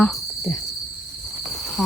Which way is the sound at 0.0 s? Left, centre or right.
Centre.